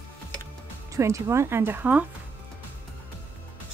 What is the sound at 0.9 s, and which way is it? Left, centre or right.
Speech, right.